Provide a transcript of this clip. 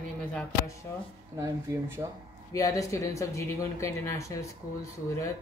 My name is Akash Shah. And I am Priyam Shah. We are the students of GD Goenka International School, Surat.